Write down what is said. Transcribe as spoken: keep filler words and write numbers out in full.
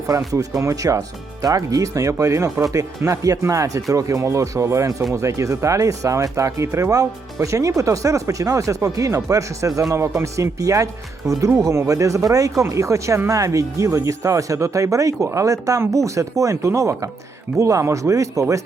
Французькому часу. Так, дійсно, його поєдинок проти на п'ятнадцять років молодшого Лоренцо Музетті з Італії саме так і тривав. Хоча нібито все розпочиналося спокійно. Перший сет за Новаком сім п'ять, в другому веде з брейком, і хоча навіть діло дісталося до тайбрейку, але там був сетпоінт у Новака. Була можливість повести.